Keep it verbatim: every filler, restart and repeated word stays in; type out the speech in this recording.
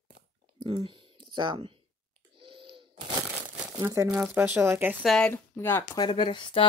Mm, so, nothing real special. Like I said, we got quite a bit of stuff.